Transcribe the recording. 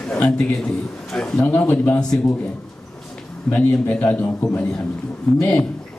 An tɛ kɛ ten. Donc an kɔni b'an seko kɛ, Maliyɛn bɛɛ k'a dɔn ko Mali hami don, mais.